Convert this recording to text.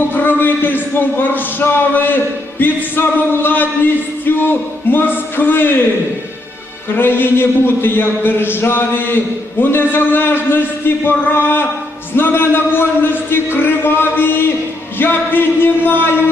Покровительством Варшави, під самовладністю Москви. Країні бути як державі, у незалежності пора, знамена вольності криваві, я піднімаю.